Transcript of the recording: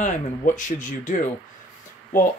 And what should you do? Well,